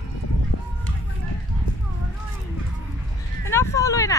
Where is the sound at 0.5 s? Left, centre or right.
Left.